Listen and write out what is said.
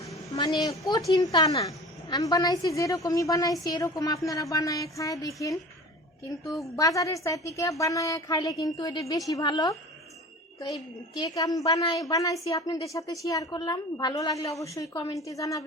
মানে কঠিন তা না। আমি বানাইছি যেরকমই বানাইছি এরকম আপনারা বানায় খায় দেখেন, কিন্তু বাজারের চাইতে বানায় খাইলে কিন্তু এটা বেশি ভালো। তো এই কেক আমি বানাইছি, আপনাদের সাথে শেয়ার করলাম। ভালো লাগলে অবশ্যই কমেন্টে জানাবেন।